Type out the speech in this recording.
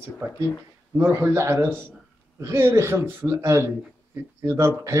Sais pas qui. نروحوا للعرس، غير يخلص الآلي يضرب.